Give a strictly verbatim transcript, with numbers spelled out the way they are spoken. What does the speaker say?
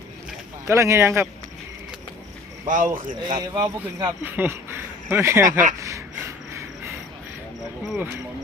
กำลังเฮ็ดหยังครับ เบาขึ้นครับ เบาบ่ขึ้นครับ ไม่หยังครับ